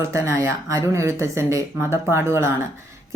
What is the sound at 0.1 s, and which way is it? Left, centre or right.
Speech, right.